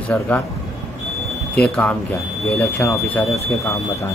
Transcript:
Officer का के काम क्या है, जो इलेक्शन ऑफिसर है उसके काम बताएं।